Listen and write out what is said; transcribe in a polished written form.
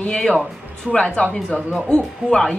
你也有出来照镜子的时候，哦，Who are